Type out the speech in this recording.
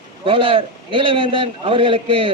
தோழர் நீலவேந்தன் அவர்களுக்கு.